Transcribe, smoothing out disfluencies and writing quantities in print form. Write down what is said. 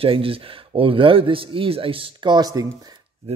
Changes. Although this is a casting, the